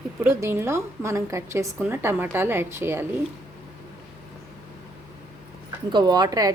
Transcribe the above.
ఇప్పుడు దీనిలో మనం కట్ చేసుకున్న టమాటాలు యాడ్ చేయాలి. ఇంకా వాటర్ యాడ్.